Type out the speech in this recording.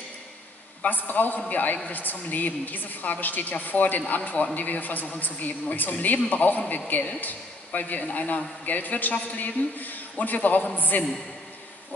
Was brauchen wir eigentlich zum Leben? Diese Frage steht ja vor den Antworten, die wir hier versuchen zu geben. Und zum Leben brauchen wir Geld, weil wir in einer Geldwirtschaft leben, und wir brauchen Sinn.